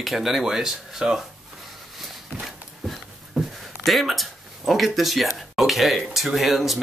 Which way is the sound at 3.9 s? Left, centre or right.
Centre.